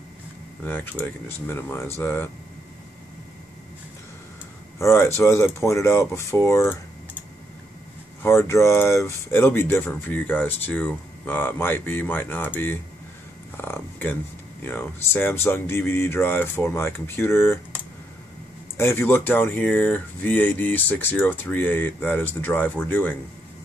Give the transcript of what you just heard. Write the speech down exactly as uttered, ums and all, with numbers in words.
And actually, I can just minimize that. Alright, so as I pointed out before, hard drive, it'll be different for you guys too. Uh, it might be, might not be. Um, again, you know, Samsung D V D drive for my computer. And if you look down here, V A D six zero three eight, that is the drive we're doing.